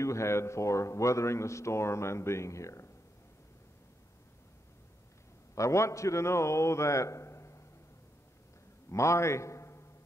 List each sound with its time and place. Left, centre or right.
0.0 s a man's voice: left
5.5 s a man's voice: left
8.9 s a man's voice: left